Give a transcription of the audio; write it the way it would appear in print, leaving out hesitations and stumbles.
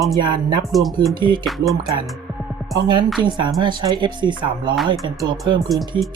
องยานนับรวมพื้นที่เก็บร่วมกัน เพราะงั้นจึงสามารถใช้ FC 300 เป็นตัวเพิ่มพื้นที่